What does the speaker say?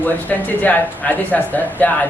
वरिष्ठांचे जे आदेश असतात त्या.